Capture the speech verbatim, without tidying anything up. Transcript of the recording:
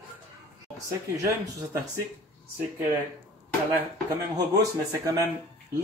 Ce que j'aime sur cet article, c'est qu'elle est quand même robuste, mais c'est quand même.